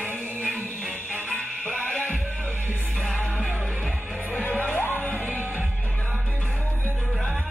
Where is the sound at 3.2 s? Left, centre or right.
Centre.